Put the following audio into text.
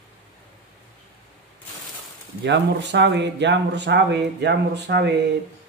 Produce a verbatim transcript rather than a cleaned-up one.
Jamur sawit, jamur sawit, jamur sawit.